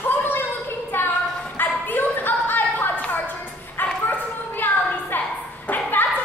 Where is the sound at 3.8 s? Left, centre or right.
Left.